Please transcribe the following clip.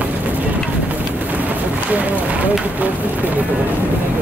こっちの外国システムとか。